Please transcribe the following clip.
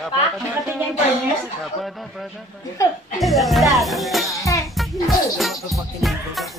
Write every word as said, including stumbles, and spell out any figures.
Ang kati niya in fairness. What's that?